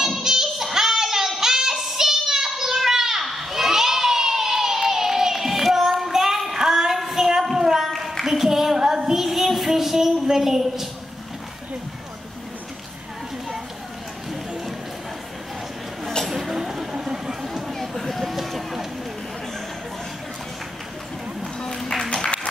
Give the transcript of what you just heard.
This island as Singapura. Yay! From then on, Singapura became a busy fishing village.